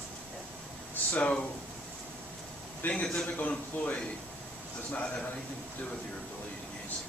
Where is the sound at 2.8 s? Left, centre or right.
Left.